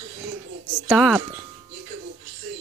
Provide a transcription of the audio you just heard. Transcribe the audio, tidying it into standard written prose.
Stop.